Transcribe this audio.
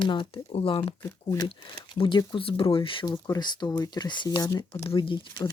Гранати, уламки, кулі, будь-яку зброю, що використовують росіяни, одведіть.